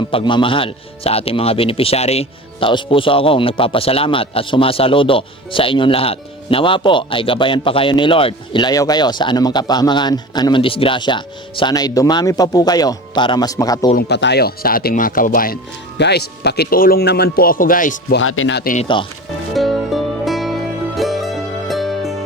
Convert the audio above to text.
Pagmamahal sa ating mga beneficiary. Taos puso akong nagpapasalamat at sumasaludo sa inyong lahat. Nawa po ay gabayan pa kayo ni Lord. Ilayo kayo sa anumang kapahamakan, anumang disgrasya. Sana ay dumami pa po kayo para mas makatulong pa tayo sa ating mga kababayan. Guys, pakitulong naman po ako, guys. Buhatin natin ito.